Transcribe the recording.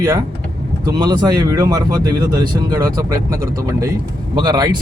या तुम्हाला या व्हिडिओ मार्फत देवीचं दर्शन घडवायचा प्रयत्न करतो मंडळी. बघा, राईट.